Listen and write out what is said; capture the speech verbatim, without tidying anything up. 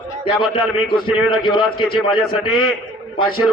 त्याबद्दल मी कुस्ती निवेदक युवराज केचे माझ्यासाठी पाचशे.